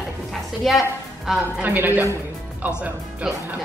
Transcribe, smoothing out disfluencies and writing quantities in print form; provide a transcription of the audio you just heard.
Tested yet. I mean, I definitely also don't have.